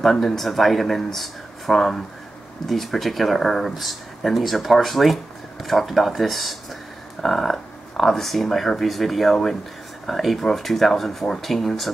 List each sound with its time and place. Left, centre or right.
0.0 s speech: centre